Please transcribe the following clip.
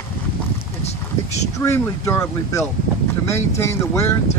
It's extremely durably built to maintain the wear and tear.